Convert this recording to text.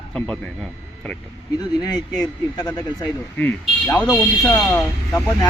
ಸಂಪಾದನೆ, ಹಾಂ, ಕರೆಕ್ಟ್. ಇದು ದಿನನಿತ್ಯ ಇರ್ತಕ್ಕಂಥ ಕೆಲಸ ಇದು. ಯಾವುದೋ ಒಂದ್ ದಿವಸ ಸಂಪಾದನೆ.